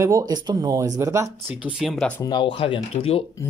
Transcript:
Esto no es verdad. Si tú siembras una hoja de anturio,